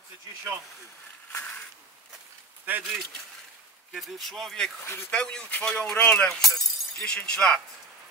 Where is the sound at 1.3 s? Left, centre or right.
Centre.